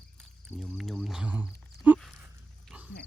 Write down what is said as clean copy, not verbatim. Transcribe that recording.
ยุมยุมยุม